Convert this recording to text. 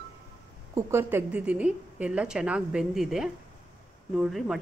Cooker ತೆಗ್ದಿದ್ದೀನಿ, ಎಲ್ಲ ಚೆನ್ನಾಗಿ ಬೆಂದಿದೆ ನೋಡಿರಿ.